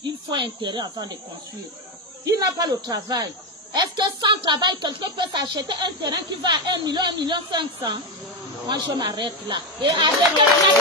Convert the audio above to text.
Il faut un terrain avant de construire. Il n'a pas le travail. Est-ce que sans travail, quelqu'un peut s'acheter un terrain qui va à 1 million, 1 million 500? Moi, je m'arrête là. Et arrêtez.